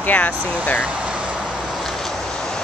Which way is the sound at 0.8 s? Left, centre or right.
Right.